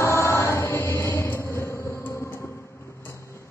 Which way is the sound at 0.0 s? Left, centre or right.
Left.